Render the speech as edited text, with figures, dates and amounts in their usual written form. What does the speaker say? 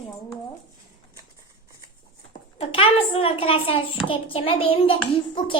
Bakar mısınız arkadaşlar şu kepçeme? Benim de bu.